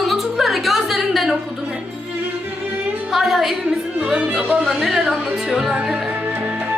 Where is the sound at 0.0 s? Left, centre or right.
Centre.